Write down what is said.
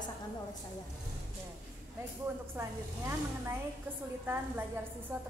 Dirasakan oleh saya. Oke. Baik Bu, untuk selanjutnya mengenai kesulitan belajar siswa.